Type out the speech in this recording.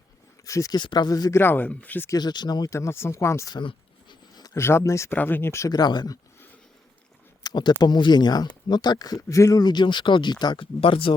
Wszystkie sprawy wygrałem. Wszystkie rzeczy na mój temat są kłamstwem. Żadnej sprawy nie przegrałem. O te pomówienia. No tak wielu ludziom szkodzi, tak? Bardzo.